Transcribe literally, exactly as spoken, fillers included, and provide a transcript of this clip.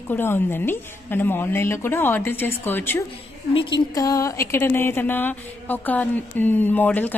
కూడా ఉందండి. మనం ఆన్లైన్లో కూడా ఆర్డర్ చేసుకోవచ్చు. మీకు ఇంకా ఎక్కడైనా ఏదైనా ఒక మోడల్.